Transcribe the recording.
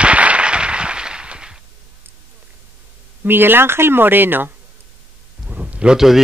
Miguel Ángel Moreno. El otro día.